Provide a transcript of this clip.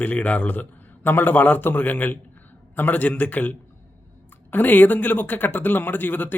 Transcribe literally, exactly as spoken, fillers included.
ബലിയിടാറുള്ളത്. നമ്മളുടെ വളർത്തു മൃഗങ്ങൾ, നമ്മുടെ ജന്തുക്കൾ, അങ്ങനെ ഏതെങ്കിലുമൊക്കെ ഘട്ടത്തിൽ നമ്മുടെ ജീവിതത്തെ.